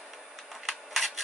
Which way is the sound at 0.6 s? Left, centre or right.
Centre.